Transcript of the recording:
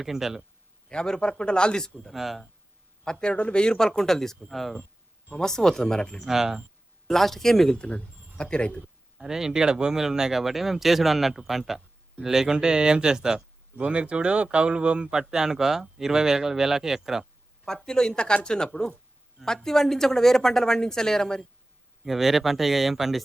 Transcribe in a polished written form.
Quintal. 50 రూపాయల quintal వాళ్ళు తీసుకుంటారు. పత్తి ఏడు 1000 రూపాయల క్వింటల్ తీసుకుంటారు. అవు. మస్తు పోతుంది మరి అట్లా. లాస్ట్కి ఏం మిగులుతున్నది పత్తి రైతులు? అరే ఇంటికాడ భూములు ఉన్నాయి కాబట్టి మేము చేసుడు అన్నట్టు పంట, లేకుంటే ఏం చేస్తావు? భూమికి చూడు, కౌలు భూమి పడితే అనుకో 20,000కి ఎకరం. పత్తిలో ఇంత ఖర్చు ఉన్నప్పుడు పత్తి పండించకుండా వేరే పంటలు పండించలేరా మరి? ఇక వేరే పంట ఇక ఏం పండిస్తాం?